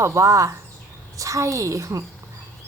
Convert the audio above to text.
อบว่า ใช่